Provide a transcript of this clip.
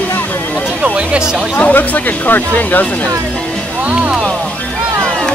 这个我应该小一 It looks like a cartoon, doesn't it? 哇。